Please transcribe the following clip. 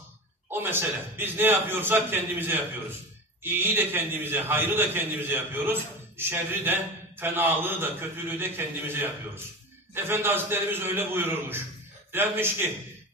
O mesele. Biz ne yapıyorsak kendimize yapıyoruz. İyiyi de kendimize, hayrı da kendimize yapıyoruz. Şerri de, fenalığı da, kötülüğü de kendimize yapıyoruz. Efendi Hazretlerimiz öyle buyururmuş. Dermiş ki,